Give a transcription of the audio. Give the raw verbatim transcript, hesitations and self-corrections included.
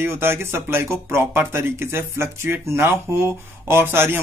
होता है कि सप्लाई को प्रॉपर तरीके से फ्लक्चुएट ना हो और सारी।